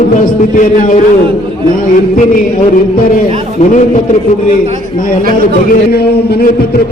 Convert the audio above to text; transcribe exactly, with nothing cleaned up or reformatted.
ಸ್ಥಿತಿಯನ್ನ ಅವರು ನಾ ಇರ್ತೀನಿ, ಅವ್ರು ಇರ್ತಾರೆ, ಮನವಿ ಪತ್ರ ಕೊಡ್ರಿ, ನಾ ಎಲ್ಲಾರು ಬಗೆ ನಾವು ಮನವಿ ಪತ್ರ.